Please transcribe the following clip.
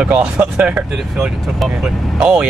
Took off up there. Did it feel like it took off quick? Oh, yeah.